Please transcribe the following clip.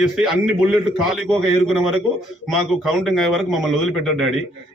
చేస్తే అన్ని బుల్లెట్లు ఖాళీకోక ఏరుకునే వరకు, మాకు కౌంటింగ్ అయ్యే వరకు మమ్మల్ని వదిలిపెట్టాడు డాడీ.